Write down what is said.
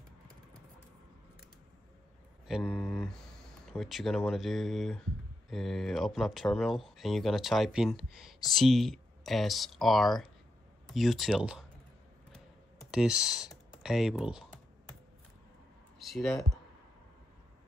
And what you're gonna want to do, open up terminal, and you're gonna type in csrutil disable. See that?